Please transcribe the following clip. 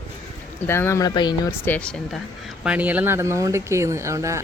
ഇതാണ് നമ്മളെ പയ്യന്നൂർ സ്റ്റേഷൻ ട്ടാ. പണിയെല്ലാം നടന്നുകൊണ്ടിരിക്കുകയാണ്. അതുകൊണ്ട്.